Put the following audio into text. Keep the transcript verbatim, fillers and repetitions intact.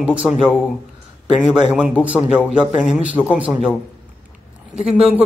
Book समझाऊँ, penny bye haven book समझाऊँ या पेन हेवन श्लोकम समझाऊँ, लेकिन मैं उनको।